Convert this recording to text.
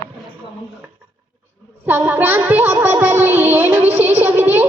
ಸಂಕ್ರಾಂತಿ ಹಬ್ಬದಲ್ಲಿ ಏನು ವಿಶೇಷವಿದೆ?